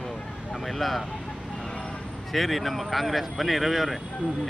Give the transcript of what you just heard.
ನಮ್ಮ ಎಲ್ಲ ಸೇರಿ ನಮ್ಮ ಕಾಂಗ್ರೆಸ್, ಬನ್ನಿ ರವಿ ಅವರೇ.